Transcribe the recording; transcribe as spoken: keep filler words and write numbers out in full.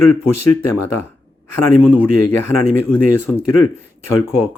보실 때마다 하나님은 우리에게 하나님의 은혜의 손길을 결코